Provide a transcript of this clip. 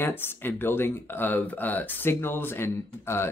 And building of signals and